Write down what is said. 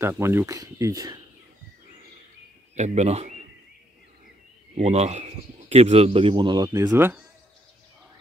Tehát mondjuk így ebben a vonal, képzeletbeli vonalat nézve.